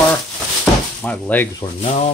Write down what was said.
My legs were numb.